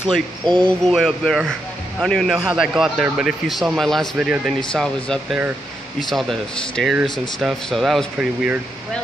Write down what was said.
Like all the way up there. I don't even know how that got there, but if you saw my last video, then you saw it was up there. You saw the stairs and stuff, so that was pretty weird.